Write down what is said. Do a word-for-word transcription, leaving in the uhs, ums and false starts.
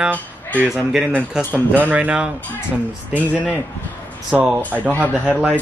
Now because I'm getting them custom done right now, some things in it. So I don't have the headlights.